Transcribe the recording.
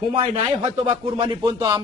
সময় নাই, হয়তো বা কুরবানি পর্যন্ত।